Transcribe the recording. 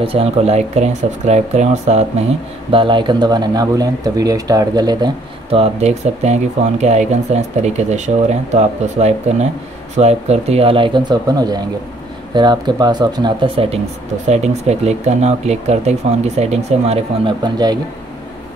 Channel को like करें, subscribe करें और साथ में ही बेल आइकन दबाना ना भूलें। तो वीडियो स्टार्ट कर लेते हैं। तो आप देख सकते हैं कि फ़ोन के आइकन्स हैं इस तरीके से शो हो रहे हैं। तो आपको स्वाइप करना है, स्वाइप करते ही all icons open हो जाएंगे। फिर आपके पास ऑप्शन आता है सेटिंग्स, तो सेटिंग्स पे क्लिक करना और क्लिक करते ही फ़ोन की सेटिंग्स हमारे फ़ोन में ओपन जाएगी।